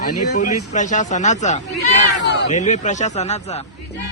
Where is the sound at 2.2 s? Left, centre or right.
Left.